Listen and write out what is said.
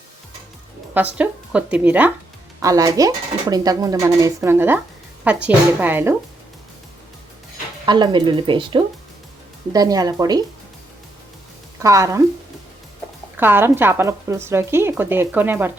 First కొత్తిమీర, అలాగే ఇప్పుడు ఇంతకుముందు మనం వేసుకున్నాం కదా పచ్చి ఎల్లిపాయలు, అల్లం వెల్లుల్లి పేస్టు, ధనియాల పొడి, కారం చేపల పులుసులోకి కొద్దిగా ఎక్కువనే పడుతుంది.